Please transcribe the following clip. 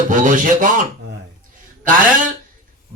ભોગવશે કોણ? કારણ.